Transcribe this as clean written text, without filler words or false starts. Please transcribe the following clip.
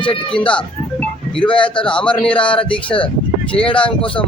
చెట్టు కింద 25 అమర నిరాహార దీక్ష చేయడం కోసం.